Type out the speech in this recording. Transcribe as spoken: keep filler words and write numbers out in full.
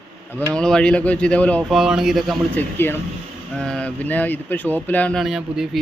അപ്പോൾ നമ്മൾ വഴിയിലൊക്കെ വെച്ച് ഇതേപോലെ ഓഫ് ആവുകയാണെങ്കിൽ ഇതൊക്കെ നമ്മൾ ചെക്ക് ചെയ്യണം. പിന്നെ ഇതിപ്പോൾ ഷോപ്പിലായതുകൊണ്ടാണ് ഞാൻ പുതിയ.